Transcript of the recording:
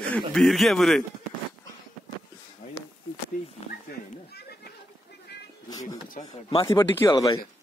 भिर क्या पुरै। माथिपट्टि के होला भाइ?